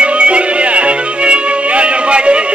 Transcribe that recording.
Γεια, Γιωργάκη.